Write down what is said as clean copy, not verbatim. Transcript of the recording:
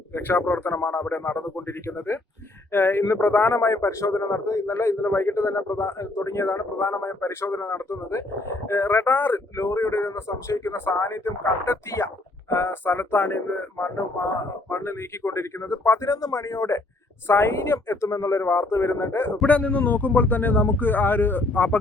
രക്ഷാപ്രവർത്തനമാണ് അവിടെ നടന്നുകൊണ്ടിരിക്കുന്നത്. ഇന്ന് പ്രധാനമായും പരിശോധന നടത്തുന്നത്, ഇന്നലെ വൈകിട്ട് തന്നെ തുടങ്ങിയതാണ് പ്രധാനമായും പരിശോധന നടത്തുന്നത്. റഡാർ ലോറിയുടെ നിന്ന് സംശയിക്കുന്ന സാന്നിധ്യം കണ്ടെത്തിയ സ്ഥലത്താണ് ഇന്ന് മണ്ണ് നീക്കിക്കൊണ്ടിരിക്കുന്നത്. 11 മണിയോടെ സൈന്യം എത്തുമെന്നുള്ളൊരു വാർത്ത വരുന്നുണ്ട്. ഇവിടെ നിന്ന് നോക്കുമ്പോൾ തന്നെ നമുക്ക് ആ ഒരു